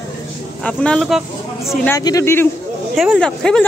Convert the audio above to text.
আপোনালোকক চিনাকিটো দি দিওঁ। সেইফালে যাওক, সেইফালে।